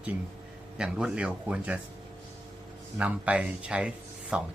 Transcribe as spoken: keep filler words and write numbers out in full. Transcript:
จริงอย่างรวดเร็วควรจะ นำไปใช้สอง